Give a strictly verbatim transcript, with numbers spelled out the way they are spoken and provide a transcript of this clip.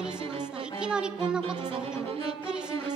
しました。いきなりこんなことされてもびっくりしました。